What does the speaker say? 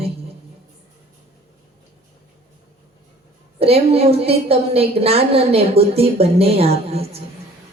પ્રેમ મૂર્તિ તમને જ્ઞાન અને બુદ્ધિ બંને આપે છે.